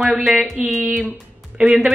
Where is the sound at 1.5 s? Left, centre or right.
Centre.